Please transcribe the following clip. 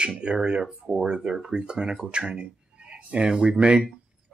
Area for their preclinical training. And we've made